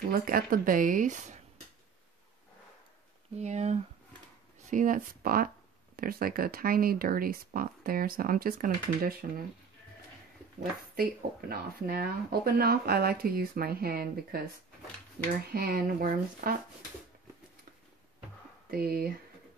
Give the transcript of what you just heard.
Look at the base. Yeah, see that spot? There's like a tiny dirty spot there, so I'm just gonna condition it with the Open Off now. Open Off, I like to use my hand because your hand warms up the